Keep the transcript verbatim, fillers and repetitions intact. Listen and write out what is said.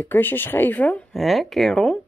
Kusjes geven, hè, kerel?